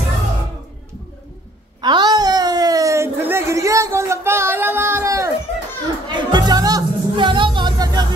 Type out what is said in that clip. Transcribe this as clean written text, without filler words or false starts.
आए थल्ले गिर गया गोलगप्पा, आया बाहर बेचारा प्यारा बाहर बैठा।